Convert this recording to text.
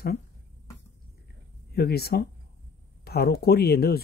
여기서 바로 고리에 넣어.